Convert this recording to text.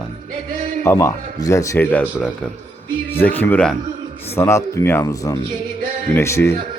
Ama güzel şeyler bırakır. Zeki Müren, sanat dünyamızın güneşi.